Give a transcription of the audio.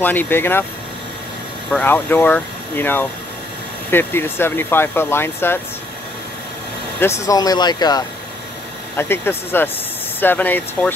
Plenty big enough for outdoor, you know, 50 to 75 foot line sets. This is only like a, I think this is a 7/8 horsepower.